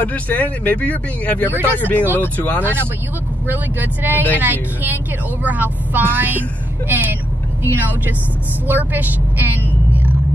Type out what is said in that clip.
Understand? Maybe you're being, have you ever thought you're being a little too honest? I know, but you look really good today, and I can't get over how fine and, you know, just slurpish and